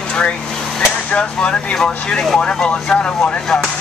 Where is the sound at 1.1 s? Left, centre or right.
Left.